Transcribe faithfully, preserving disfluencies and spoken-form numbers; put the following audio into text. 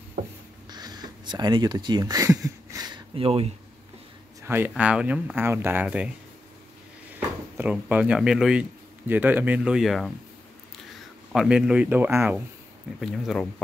ស្អែកនេះយកទៅជាងយយហើយអាវខ្ញុំអាវអណ្ដាលទេត្រូវប្រាំពីរខ្ញុំអត់មានលុយនិយាយទៅអត់មានលុយអត់មានលុយដូរអាវនេះខ្ញុំសូន្យ។